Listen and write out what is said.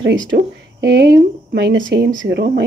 Raise to എയും minus എയും 0.